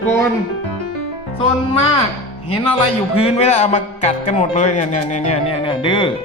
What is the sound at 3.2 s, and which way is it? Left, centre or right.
Speech, left.